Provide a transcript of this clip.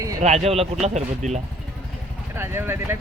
राजावला कुठला सरबत दिला? राजाला दिला.